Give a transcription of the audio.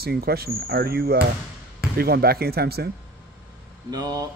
Question: Are you going back anytime soon? No.